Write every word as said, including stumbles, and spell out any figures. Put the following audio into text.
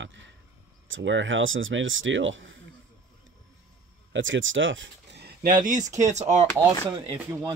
It's a warehouse and it's made of steel. That's good stuff. Now, these kits are awesome if you want.